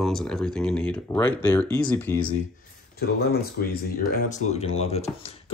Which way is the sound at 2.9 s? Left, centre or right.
Left.